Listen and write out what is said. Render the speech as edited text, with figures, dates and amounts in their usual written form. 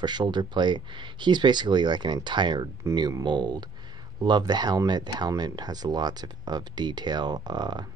For shoulder plate. He's basically like an entire new mold. Love the helmet. The helmet has lots of detail.